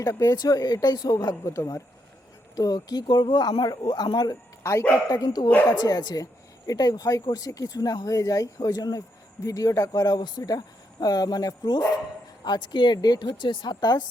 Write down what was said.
পেয়েছো, এটাই সৌভাগ্য তোমার। তো কি করব, আমার আই কার্ডটা কিন্তু ওর কাছে আছে, এটাই ভয় করছে কিছু না হয়ে যায়, ওই জন্য ভিডিওটা করা অবশ্যই এটা মানে প্রুফ। আজকে ডেট হচ্ছে 27।